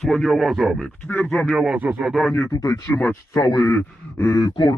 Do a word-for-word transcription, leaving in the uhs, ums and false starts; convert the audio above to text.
Osłaniała zamek. Twierdza miała za zadanie tutaj trzymać cały y, kordon.